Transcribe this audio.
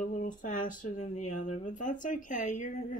A little faster than the other, but that's okay. You're